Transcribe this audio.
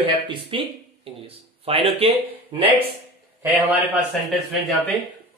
Have to speak English. Fine, okay. Next है हमारे पास sentence friends यहाँ पे।